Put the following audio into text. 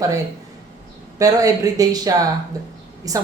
Pa rin. Pero everyday siya, isang